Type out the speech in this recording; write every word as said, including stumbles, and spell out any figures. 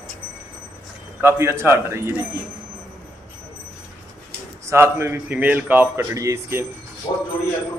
काफ़ी अच्छा अडर है ये देखिए। साथ में भी फीमेल काफ कटड़ी है इसके। बहुत।